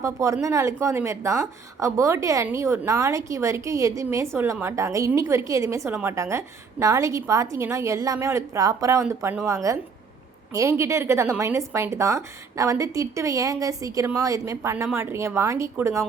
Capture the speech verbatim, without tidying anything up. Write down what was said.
அப்போ பிறந்த நாளுக்கும் அந்தமாரி தான். பர்த்டே அன்னி ஒரு நாளைக்கு வரைக்கும் எதுவுமே சொல்ல மாட்டாங்க. இன்றைக்கி வரைக்கும் எதுவுமே சொல்ல மாட்டாங்க. நாளைக்கு பார்த்தீங்கன்னா எல்லாமே அவளுக்கு ப்ராப்பராக வந்து பண்ணுவாங்க. என்கிட்ட இருக்கிறது அந்த மைனஸ் பாயிண்ட் தான். நான் வந்து திட்டுவேன், ஏங்க சீக்கிரமாக எதுவுமே பண்ண மாட்றீங்க, வாங்கி கொடுங்க.